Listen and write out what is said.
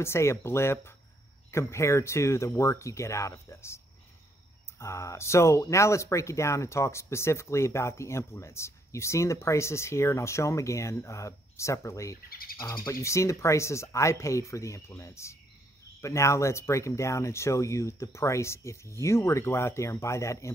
Would say a blip compared to the work you get out of this. So now let's break it down and talk specifically about the implements. You've seen the prices here, and I'll show them again separately, but you've seen the prices I paid for the implements. But now let's break them down and show you the price if you were to go out there and buy that